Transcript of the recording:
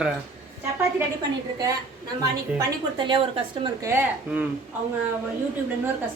Chapati ready பண்ணிட்டு இருக்கேன். நம்ம அன்னைக்கு பண்ணி கொடுத்தோம் இல்லையா ஒரு கஸ்டமருக்கு, அவங்க யூடியூப்ல இன்னொரு.